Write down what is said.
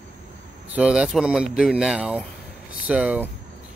So that's what I'm going to do now. So.